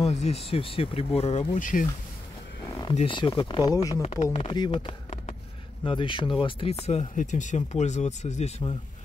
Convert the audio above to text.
Здесь все приборы рабочие. Здесь все как положено, полный привод. Надо еще навостриться этим всем пользоваться. Здесь мы